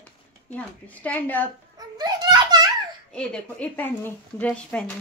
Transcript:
यहाँ पे stand up. ये देखो, ये पहननी, ड्रेस पहननी।